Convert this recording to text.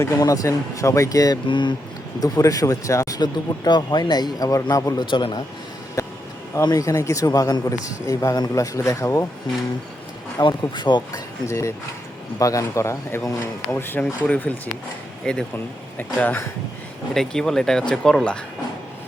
কেমন আছেন? সবাইকে দুপুরের শুভেচ্ছা। আসলে দুপুরটা হয় নাই, আবার না বললেও চলে না। আমি এখানে কিছু বাগান করেছি, এই বাগানগুলো আসলে দেখাবো। আমার খুব শখ যে বাগান করা, এবং অবশ্যই আমি করে ফেলছি। এই দেখুন একটা, এটা কি বলে, এটা হচ্ছে করলা।